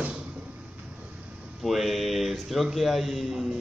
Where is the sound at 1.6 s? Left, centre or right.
Centre.